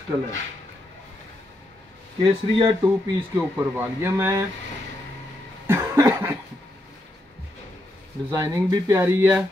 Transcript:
Colour केसरिया 2 piece के ऊपर volume है, डिजाइनिंग भी प्यारी है।